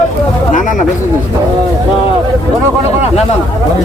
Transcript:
না না না, বেশি না না।